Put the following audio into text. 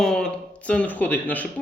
Це не входить в наші плани.